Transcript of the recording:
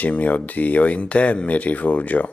Mio Dio, in te mi rifugio.